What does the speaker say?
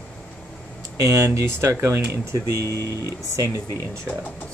And you start going into the same as the intro.